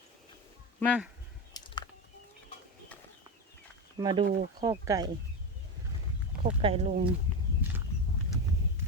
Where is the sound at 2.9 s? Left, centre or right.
Centre.